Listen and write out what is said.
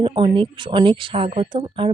অনেক অনেক স্বাগতম। আর।